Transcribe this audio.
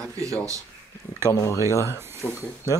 Heb je gas? Ik kan het wel regelen. Oké. Ja?